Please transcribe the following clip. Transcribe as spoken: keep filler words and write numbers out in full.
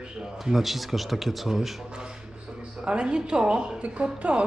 Tu naciskasz takie coś. Ale nie to, tylko to.